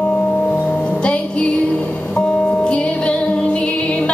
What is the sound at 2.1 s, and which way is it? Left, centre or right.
Music, centre.